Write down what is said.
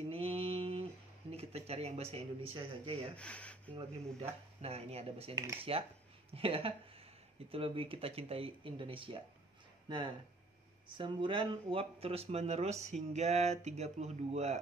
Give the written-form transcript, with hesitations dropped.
Ini kita cari yang bahasa Indonesia saja ya, yang lebih mudah. Nah, ini ada bahasa Indonesia ya. Itu lebih kita cintai Indonesia. Nah, semburan uap terus-menerus hingga 32.